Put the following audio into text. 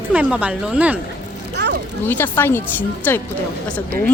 멤버 말로는 루이자 사인이 진짜 예쁘대요. 그래서 너무.